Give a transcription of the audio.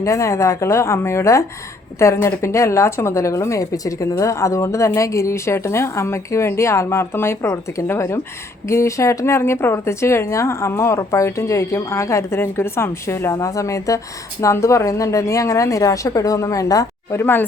നേതാക്കൾ അമ്മയുടെ തെരഞ്ഞെടുപ്പിന്റെ എല്ലാ ചുമതലകളും ഏൽപ്പിച്ചിരിക്കുന്നത്. അതുകൊണ്ട് തന്നെ ഗിരീഷേട്ടന് അമ്മയ്ക്ക് വേണ്ടി ആത്മാർത്ഥമായി പ്രവർത്തിക്കേണ്ടി വരും. ഗിരീഷേട്ടൻ ഇറങ്ങി പ്രവർത്തിച്ചു കഴിഞ്ഞാൽ അമ്മ ഉറപ്പായിട്ടും ജയിക്കും. ആ കാര്യത്തിൽ എനിക്കൊരു സംശയമില്ല. ആ സമയത്ത് നന്ദു പറയുന്നുണ്ട്, നീ അങ്ങനെ നിരാശപ്പെടുകയൊന്നും വേണ്ട. ഒരു